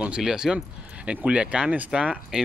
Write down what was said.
Conciliación. En Culiacán está en